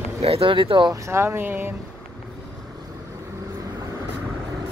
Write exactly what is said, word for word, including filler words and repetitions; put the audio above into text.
Kaya ito dito sa amin.